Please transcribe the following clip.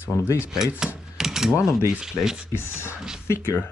One of these plates. And one of these plates is thicker.